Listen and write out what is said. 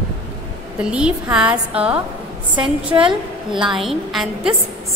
The leaf has a central line, and this